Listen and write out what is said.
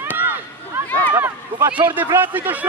Dawaj, Kuba Czorny, wracaj do środka!